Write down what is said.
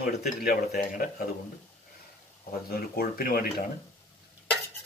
എടുത്തിട്ടില്ല അവിടെ തേങ്ങയുടെ, അതുകൊണ്ട്. അപ്പോൾ അതൊരു കൊഴുപ്പിന് വേണ്ടിയിട്ടാണ്.